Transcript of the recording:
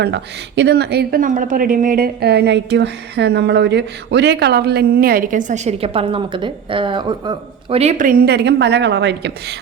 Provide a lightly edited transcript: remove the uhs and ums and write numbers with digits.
ഉണ്ടോ? ഇത് ഇപ്പം നമ്മളിപ്പോൾ റെഡിമെയ്ഡ് നൈറ്റി ഒരേ കളറിൽ തന്നെ ആയിരിക്കും ശരിക്കും പറഞ്ഞാൽ നമുക്കിത് ഒരേ പ്രിന്റ് ആയിരിക്കും, പല കളറായിരിക്കും.